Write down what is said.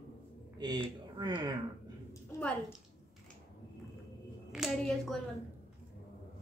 एक. 1. Daddy has gone one.